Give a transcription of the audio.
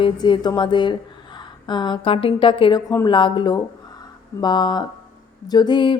যে তোমাদের কাটিংটা কীরকম লাগলো, বা যদি।